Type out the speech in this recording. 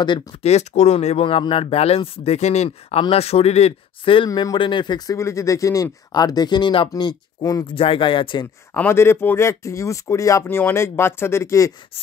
আমাদের টেস্ট করুন এবং আপনার ব্যালেন্স দেখে নিন, আপনার শরীরের সেল মেমব্রেনের ফ্লেক্সিবিলিটি দেখে নিন, আর দেখে নিন আপনি কোন জায়গায় আছেন। আমাদের এই প্রোডাক্ট ইউজ করি আপনি অনেক বাচ্চাদেরকে।